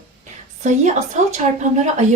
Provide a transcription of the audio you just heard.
Sayıyı asal çarpanlara